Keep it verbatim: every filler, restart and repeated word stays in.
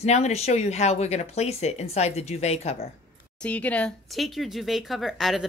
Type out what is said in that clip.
So now I'm gonna show you how we're gonna place it inside the duvet cover. So you're gonna take your duvet cover out of the